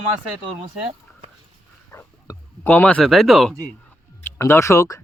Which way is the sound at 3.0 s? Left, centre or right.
Centre.